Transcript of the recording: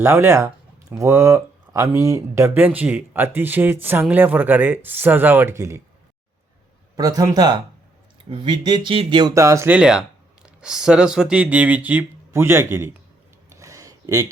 लावल्या व आम्ही डब्यांची अतिशय चांगल्या प्रकारे सजावट केली. प्रथमतः विद्येची देवता असलेल्या सरस्वती देवीची पूजा केली. एक.